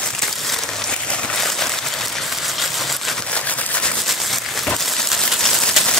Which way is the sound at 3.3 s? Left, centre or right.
Left.